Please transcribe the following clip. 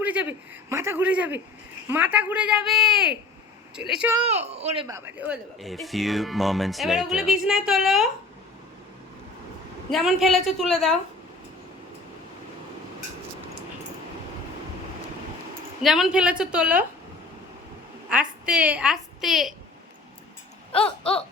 ঘুরে যাবে, মাথা ঘুরে যাবে, মাথা ঘুরে যাবে। চলে এসো। ওরে বাবা রে, ওরে বাবা। A few moments এবার ওগুলো later. বিছনায় তোলো, যেমন ফেলেছো তুলে দাও, যেমন ফেলেছো তোলো, আস্তে আস্তে। ও ও।